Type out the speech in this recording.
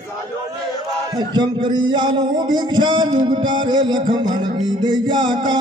ચમકરિયાનું ભિક્ષા જુગટા રે લખમણ કી દૈયા.